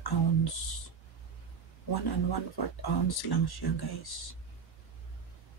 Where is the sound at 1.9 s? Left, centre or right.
Left.